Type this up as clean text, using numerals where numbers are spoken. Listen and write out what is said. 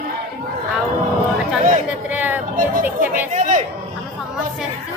ଆଉ ଚନ୍ଦନ ଯାତ୍ରା ବୁଲିବାକୁ ଦେଖିବା ପାଇଁ ଆସିଛୁ। ଆମେ ସମସ୍ତେ ଆସିଛୁ।